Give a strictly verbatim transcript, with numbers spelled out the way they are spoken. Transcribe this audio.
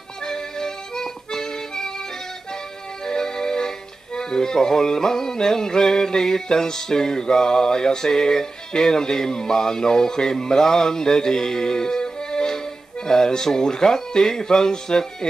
Ut på holman en röd liten stuga jag ser genom dimman och skimrande dis. Är en solkatt i fönstret.